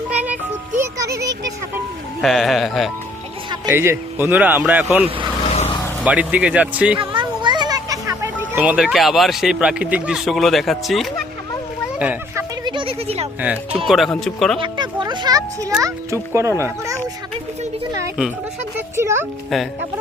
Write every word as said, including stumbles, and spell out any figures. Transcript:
সত্যি কারে একটা সাপের। হ্যাঁ হ্যাঁ হ্যাঁ। একটা সাপের। এই যে বন্ধুরা, আমরা এখন বাড়ির দিকে যাচ্ছি। আমার মোবাইলে না একটা সাপের ভিডিও। তোমাদেরকে আবার সেই প্রাকৃতিক দৃশ্যগুলো দেখাচ্ছি। আমার মোবাইলে না হ্যাঁ। একটা সাপের ভিডিও দেখেছিলাম। হ্যাঁ, চুপ করো এখন, চুপ করো। একটা বড় সাপ ছিল। চুপ করো না। তারপরে ওই সাপের পিছন পিছন আরেকটা হুম। ছোট সাপ যাচ্ছিল। হ্যাঁ। তারপরে।